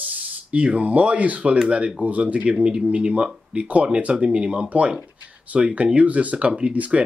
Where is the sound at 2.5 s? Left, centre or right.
Right.